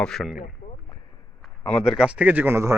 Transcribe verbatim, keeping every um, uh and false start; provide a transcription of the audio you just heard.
Option নেই। আমাদের কাছ থেকে যে কোনো ধরনের।